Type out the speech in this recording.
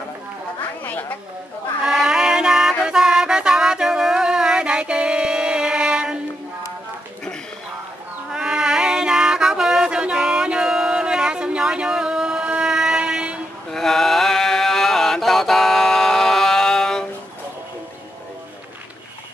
Tao tang.